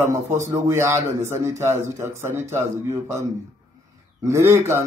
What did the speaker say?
Ramaphosa lokuyalwa nesanitize ukuthi akusanitize kuyiwe phambili. Ngilele.